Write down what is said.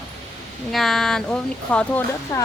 งานโอ้ขอโทษด้วยค่ะ